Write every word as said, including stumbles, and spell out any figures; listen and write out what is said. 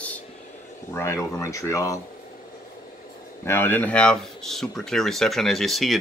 Right over Montreal. Now I didn't have super clear reception. As you see,